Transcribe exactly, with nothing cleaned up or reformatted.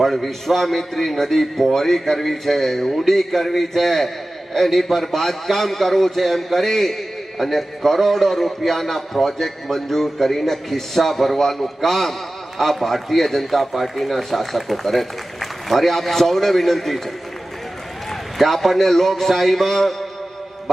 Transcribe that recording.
પણ વિશ્વામિત્રી નદી પહોળી કરવી છે, ઊંડી કરવી છે, એની પર બાંધકામ કરવું છે, એમ કરી અને કરોડો રૂપિયાના પ્રોજેક્ટ મંજૂર કરીને ખિસ્સા ભરવાનું કામ આ ભારતીય જનતા પાર્ટીના શાસકો કરે છે. મારી આપ સૌને વિનંતી છે કે આપણને લોકશાહીમાં.